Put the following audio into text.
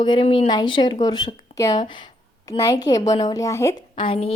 वगैरे मी नाही शेअर करू नाही बनवले आहेत. आणि.